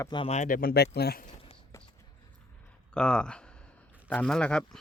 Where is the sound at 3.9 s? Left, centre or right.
Centre.